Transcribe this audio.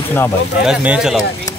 ना भाई, बस मैं चलाऊँ।